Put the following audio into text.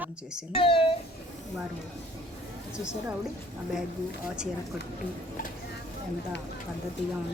చేశాను. వారు చూసారు, ఆవిడ ఆ బ్యాగు, ఆ చీర కట్టు ఎంత పద్ధతిగా.